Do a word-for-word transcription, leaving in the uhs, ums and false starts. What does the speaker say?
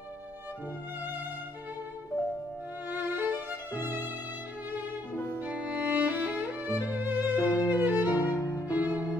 (no speech)